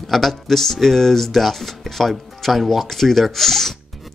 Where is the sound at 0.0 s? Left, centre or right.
Centre.